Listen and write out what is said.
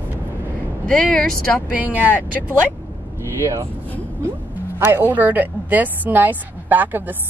They're stopping at Chick-fil-A. Yeah. I ordered this nice back of the